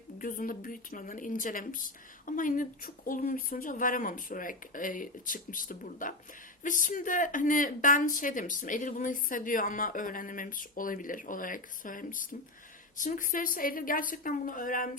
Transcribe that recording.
Gözünde büyütmeden incelemiş. Ama yine çok olumlu bir sonuca varamamış olarak çıkmıştı burada. Ve şimdi hani ben şey demiştim, Eril bunu hissediyor ama öğrenememiş olabilir olarak söylemiştim. Şimdi süreçte Eril gerçekten bunu öğrenmiş.